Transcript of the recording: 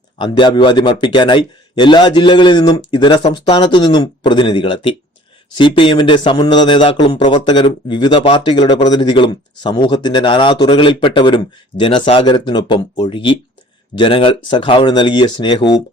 അന്ത്യാഭിവാദ്യമർപ്പിക്കാനായി എല്ലാ ജില്ലകളിൽ നിന്നും ഇതര സംസ്ഥാനത്തു നിന്നും പ്രതിനിധികളെത്തി. സിപിഐഎമ്മിന്റെ സമുന്നത നേതാക്കളും പ്രവർത്തകരും വിവിധ പാർട്ടികളുടെ പ്രതിനിധികളും സമൂഹത്തിന്റെ നാനാതുറകളിൽപ്പെട്ടവരും ജനസാഗരത്തിനൊപ്പം ഒഴുകി. ജനങ്ങൾ സഖാവിന് നൽകിയ സ്നേഹവും.